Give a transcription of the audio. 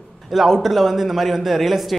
இல்லை அவுட்டரில் வந்து இந்த மாதிரி வந்து ரியல் எஸ்டேட்.